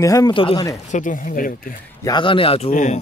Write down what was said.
네, 한번 저도 한번 달려볼게요. 야간에 아주.